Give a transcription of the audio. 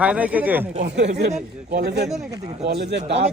খায় নাই কে কে? কলেজের ডাব।